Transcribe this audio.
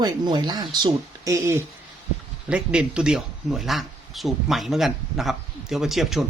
วยหน่วยล่างสูตร AA เล็กเด่นตัวเดียวหน่วยล่างสูตรใหม่เหมือนกันนะครับ เดี๋ยวไปเทียบชน